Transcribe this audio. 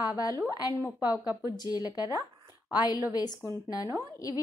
ఆవాలు అండ్ ముప్పావు కప్పు జీలకర్ర ఆయిల్లో వేసుకుంటున్నాను. ఇవి.